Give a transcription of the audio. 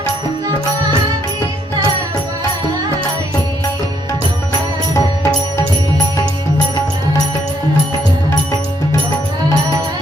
समाधीस्थ पायी. अवघा.